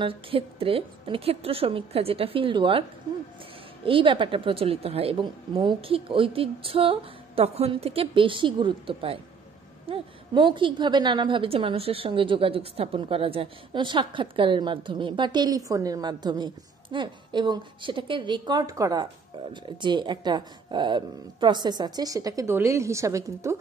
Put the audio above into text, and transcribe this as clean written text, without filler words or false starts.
ক্ষেত্রে, মানে ক্ষেত্র সমীক্ষা যেটা ফিল্ড ওয়ার্ক, এই ব্যাপারটা প্রচলিত হয় এবং মৌখিক ঐতিহ্য তখন থেকে বেশি গুরুত্ব পায়। হ্যাঁ, মৌখিকভাবে নানাভাবে যে মানুষের সঙ্গে যোগাযোগ স্থাপন করা যায়, সাক্ষাৎকারের মাধ্যমে বা টেলিফোনের মাধ্যমে, হ্যাঁ, এবং সেটাকে রেকর্ড করা যে একটা প্রসেস আছে সেটাকে দলিল হিসাবে কিন্তু।